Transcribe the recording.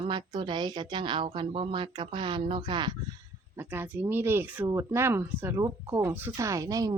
มักตัวใดก็จั่งเอา คันบ่มักก็ผ่านเนาะค่ะ แล้วก็สิมีเลขสูตรนำสรุปโค้งสุดท้ายใน